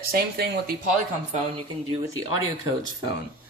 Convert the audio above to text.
Same thing with the Polycom phone you can do with the AudioCodes phone.